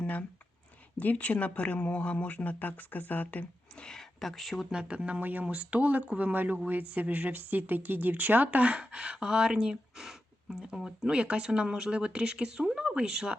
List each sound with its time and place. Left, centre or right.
0.0 s a sound: left
0.9 s speech: left
3.8 s speech: centre
4.2 s speech: centre
4.7 s speech: centre
5.2 s speech: right; by 13.3 s centre